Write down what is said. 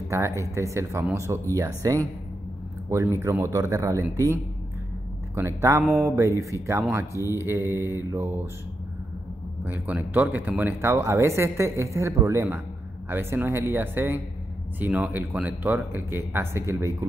Este es el famoso IAC o el micromotor de ralentí. Desconectamos, verificamos aquí el conector que está en buen estado. A veces este es el problema. A veces no es el IAC, sino el conector el que hace que el vehículo